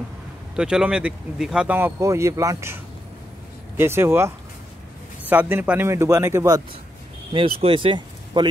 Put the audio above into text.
तो चलो मैं दिखाता हूँ आपको ये प्लांट कैसे हुआ। 7 दिन पानी में डुबाने के बाद मैं उसको ऐसे।